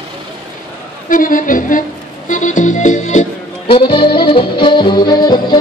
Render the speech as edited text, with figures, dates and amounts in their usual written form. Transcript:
(no speech)